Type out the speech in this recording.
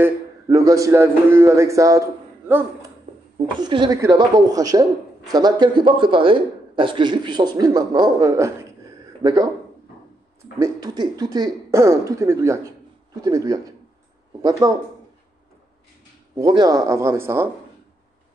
Le gosse, il a voulu avec ça. Non. Donc tout ce que j'ai vécu là-bas, Baruch Hashem, ça m'a quelque part préparé à ce que je vis puissance 1000 maintenant. D'accord? Mais tout est médouillac. Tout est médouillac. Donc maintenant, on revient à Abraham et Sarah.